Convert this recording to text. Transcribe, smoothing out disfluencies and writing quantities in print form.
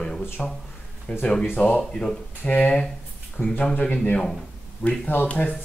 그렇죠? 그래서 여기서 이렇게 긍정적인 내용, repel pest.